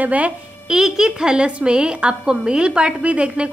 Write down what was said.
है एक ही थैलस में आपको मेल पार्ट भी देखने को।